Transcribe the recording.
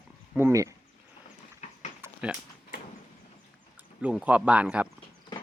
มุมนี้ เนี่ย ลุงครอบบ้านครับ